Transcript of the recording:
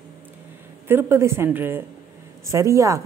திருப்பதி சென்று சரியாக.